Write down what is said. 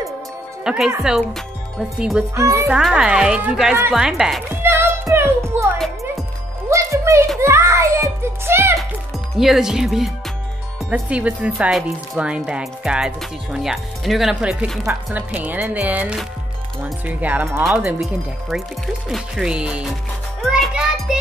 Okay, so let's see what's inside you guys' blind bag. Number one, which means I am the champion. You're the champion. Let's see what's inside these blind bags, guys. Let's see which one you got. And you're gonna put a Pikmi Pops in a pan, and then once we got them all, then we can decorate the Christmas tree. I got